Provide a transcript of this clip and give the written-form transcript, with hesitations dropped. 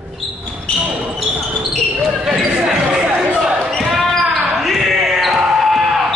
Yeah!